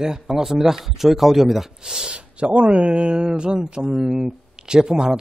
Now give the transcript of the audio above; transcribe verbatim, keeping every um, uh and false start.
네, 반갑습니다. 조이카오디오입니다. 자, 오늘은 좀 제품 하나.